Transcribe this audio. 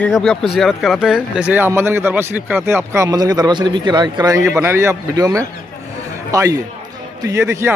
का भी आपको ज़ियारत कराते हैं, जैसे अम्माजान के दरबार शरीफ कराते हैं, आपका अम्माजान के दरबार शरीफ भी कराएंगे। बना रही है आप वीडियो में, आइए। तो ये देखिए।